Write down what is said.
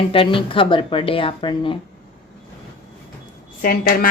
સેન્ટરની ખબર પડે આપણને. સેન્ટરમાં.